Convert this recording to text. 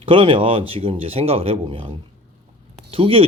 그러면 지금 이제 생각을 해보면 두 개의